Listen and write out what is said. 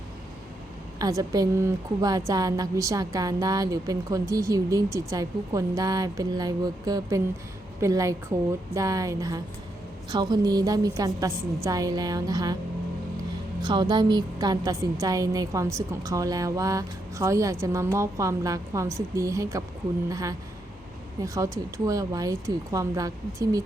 อาจจะเป็นครูบาอาจารย์นักวิชาการได้ หรือเป็นคนที่healing จิตใจผู้คนได้ เป็น light worker เป็น life coach ได้นะคะ เขาคนนี้ได้มีการตัดสินใจแล้วนะคะ เขาได้มีการตัดสินใจในความรู้สึกของเขาแล้วว่า เขาอยากจะมามอบความรักความรู้สึกดีให้กับคุณนะคะ เนี่ยเขาถือถ้วยเอาไว้ถือความรักที่มี